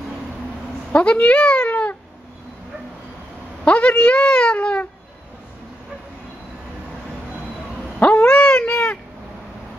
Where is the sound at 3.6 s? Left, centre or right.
Left.